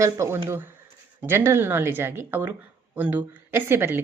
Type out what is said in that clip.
ಸ್ವಲ್ಪ ಒಂದು general knowledge ಆಗಿ ಅವರು ಒಂದು ಎಸ್ಸೆ ಬರೀಲಿಕ್ಕೆ.